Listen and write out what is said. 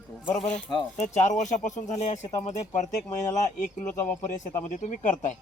बरोबर आहे? हो. तर 4 वर्षापासून झाले या शेतामध्ये प्रत्येक महिन्याला 1 किलोचा वापर या शेतामध्ये तुम्ही करताय.